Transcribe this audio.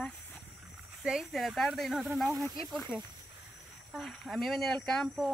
6 de la tarde y nosotros andamos aquí porque a mí venir al campo.